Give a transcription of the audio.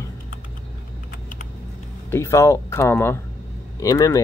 Default, comma, MMX.